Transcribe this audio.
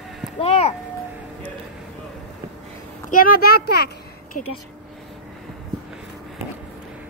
Where? Get my backpack. Okay, guys.